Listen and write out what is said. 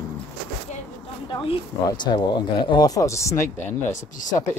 Right, tell you what, I'm going to... Oh, I thought it was a snake then. Look, it's a bit